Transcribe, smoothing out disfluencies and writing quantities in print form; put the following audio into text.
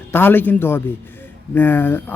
তাহলে কিন্তু হবে।